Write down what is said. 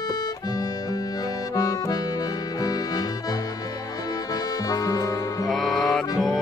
A.